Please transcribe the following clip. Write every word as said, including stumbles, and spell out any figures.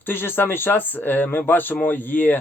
В той же самий час е, ми бачимо, є.